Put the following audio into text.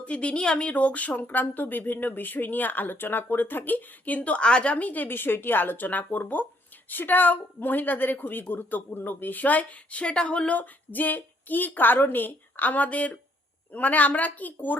প্রতিদিনই আমি রোগ সংক্রান্ত বিভিন্ন বিষয় নিয়ে আলোচনা করে থাকি, কিন্তু আজ আমি যে বিষয়টি আলোচনা করব সেটাও মহিলাদের খুবই গুরুত্বপূর্ণ বিষয়। সেটা হলো যে কি কারণে আমাদের, মানে আমরা কি